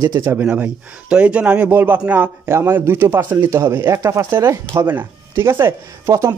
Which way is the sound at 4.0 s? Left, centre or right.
Right.